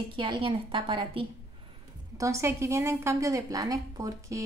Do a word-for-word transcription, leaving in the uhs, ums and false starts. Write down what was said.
Es que alguien está para ti. Entonces aquí vienen cambio de planes porque